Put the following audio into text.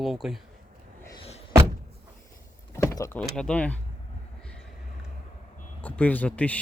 Головкою. Так виглядає. Купив за 1000.